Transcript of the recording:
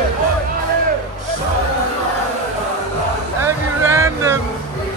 Ey, wie random.